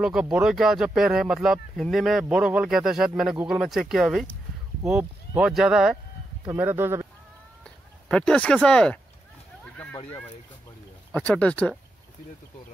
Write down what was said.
लोग का बोरो का जो पेड़ है, मतलब हिंदी में बोरो फल कहते हैं शायद, मैंने गूगल में चेक किया अभी, वो बहुत ज़्यादा है। तो मेरा दोस्त अभी फिर टेस्ट कैसा है? एकदम बढ़िया भाई, एकदम बढ़िया। अच्छा टेस्ट है। इसीलिए तो तोड़।